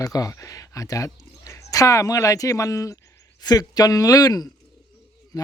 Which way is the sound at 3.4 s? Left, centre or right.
Left.